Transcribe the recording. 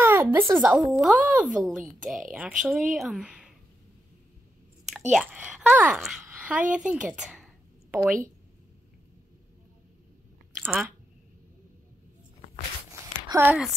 This is a lovely day, actually. Yeah. Ah, how do you think it, boy? Huh?